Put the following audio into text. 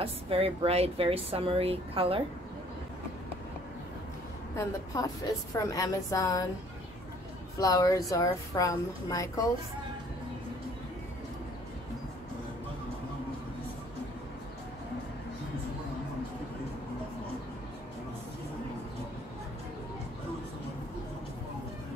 Very bright, very summery color. And the pot is from Amazon. Flowers are from Michael's.